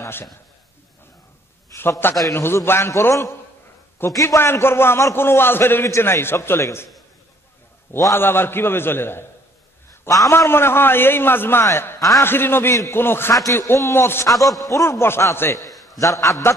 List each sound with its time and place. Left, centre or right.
0.0 s a man's voice: left
1.8 s a man's voice: left
8.0 s a man's voice: left
10.0 s a man's voice: left
13.3 s a man's voice: left
16.0 s a man's voice: left